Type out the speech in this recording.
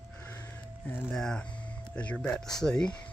And as you're about to see,